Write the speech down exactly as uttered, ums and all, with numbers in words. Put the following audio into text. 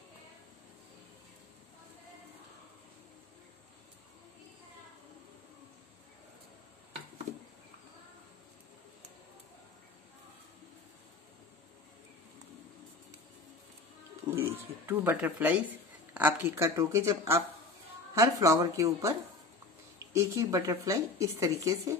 ये देखिए to butterflies आपकी कट हो गई। जब आप हर फ्लावर के ऊपर एक ही बटरफ्लाई इस तरीके से।